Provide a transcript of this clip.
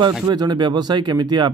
ପାରୁଥିବେ ଜଣେ ବ୍ୟବସାୟୀ କେମିତି।